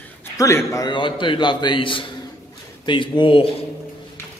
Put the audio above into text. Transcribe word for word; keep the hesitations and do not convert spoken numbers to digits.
It's brilliant though, I do love these, these war.